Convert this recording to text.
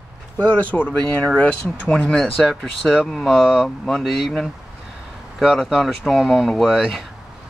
Well, this ought to be interesting. 20 minutes after 7 Monday evening. Got a thunderstorm on the way.